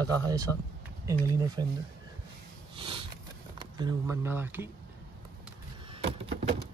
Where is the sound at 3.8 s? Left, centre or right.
Centre.